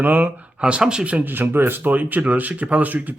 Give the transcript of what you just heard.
한 30cm 정도에서도 입질을 쉽게 받을 수 있기.